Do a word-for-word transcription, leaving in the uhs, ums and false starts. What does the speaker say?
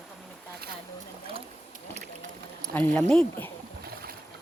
Ang lamig.